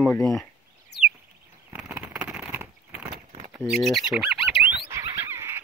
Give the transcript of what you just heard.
Mudinha. Isso.